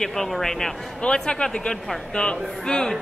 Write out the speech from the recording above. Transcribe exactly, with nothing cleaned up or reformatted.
Get boba right now. But let's talk about the good part, the food.